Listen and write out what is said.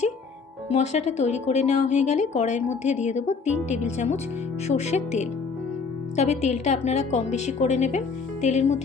মশলাটা তৈরি করে নেওয়া হয়ে গেলে কড়াইয়ের মধ্যে দিয়ে দেবো 3 টেবিল চামচ সর্ষের তেল। তবে তেলটা আপনারা কম বেশি করে নেবেন। তেলের মধ্যে।